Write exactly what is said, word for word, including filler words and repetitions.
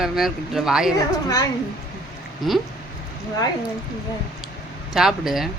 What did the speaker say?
வாயை வச்சு ம் சாப்பிடு.